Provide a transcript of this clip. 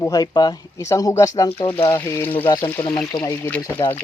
Buhay pa. Isang hugas lang to dahil hugasan ko naman to maigi doon sa dagat.